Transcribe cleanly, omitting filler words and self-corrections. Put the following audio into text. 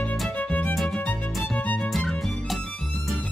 (no speech)